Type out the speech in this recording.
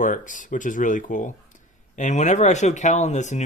Works, which is really cool. And whenever I showed Kallyn this in New